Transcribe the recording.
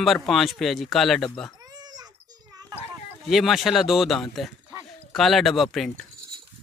Number 5 पे है जी काला डब्बा। ये माशाल्लाह दो दांत है, काला डब्बा प्रिंट।